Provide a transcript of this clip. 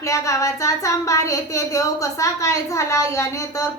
आपल्या गावाचा चांभार येथे देव कसा काय झाला? याने तर.